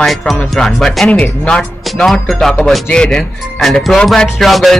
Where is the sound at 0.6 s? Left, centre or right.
Centre.